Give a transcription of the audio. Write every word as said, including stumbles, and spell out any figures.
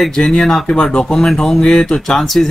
एक जेन्युइन आपके पास डॉक्यूमेंट होंगे तो चांसेस।